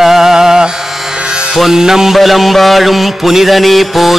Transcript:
பொன்னம்பலம் வாழும் புனிதனே.